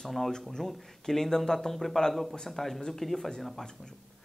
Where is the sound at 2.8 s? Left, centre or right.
Centre.